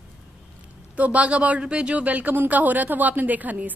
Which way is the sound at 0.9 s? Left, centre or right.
Right.